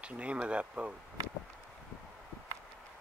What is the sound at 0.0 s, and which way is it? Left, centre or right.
Speech, right.